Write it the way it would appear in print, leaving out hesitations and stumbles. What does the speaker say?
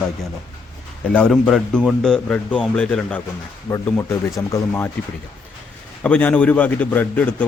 ഉണ്ടാക്കിയാലോ? എല്ലാവരും ബ്രെഡും കൊണ്ട് ബ്രെഡും ഓംലേറ്റെല്ലാം ഉണ്ടാക്കുന്നത്, ബ്രെഡും മുട്ട ഉപയോഗിച്ച് നമുക്കത് മാറ്റി പിടിക്കാം. അപ്പോൾ ഞാൻ ഒരു പാക്കറ്റ് ബ്രെഡ് എടുത്ത്.